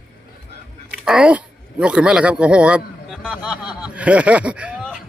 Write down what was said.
เอายกขึ้นมาแล้วครับกระโหครับ